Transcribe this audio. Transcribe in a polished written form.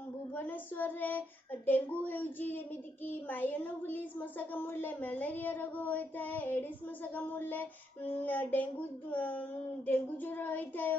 ଭୁବନେଶ୍ୱରରେ ଡେଙ୍ଗୁ ହେଉଛି, ଯେମିତିକି ଆନୋଫିଲିସ୍ ମଶା କାମୁଡ଼ିଲେ ମ୍ୟାଲେରିଆ ରୋଗ ହୋଇଥାଏ, ଏଡ଼ିସ୍ ମଶା କାମୁଡ଼ିଲେ ଡେଙ୍ଗୁ ଜ୍ୱର ହୋଇଥାଏ।